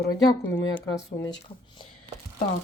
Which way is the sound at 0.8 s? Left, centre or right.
Centre.